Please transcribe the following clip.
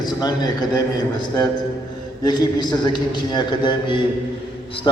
Національної академії мистецтв, який після закінчення академії став.